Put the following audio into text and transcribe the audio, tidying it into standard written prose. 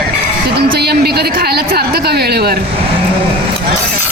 ते तुमचं एमबी कधी खायला चारतं का वेळेवर?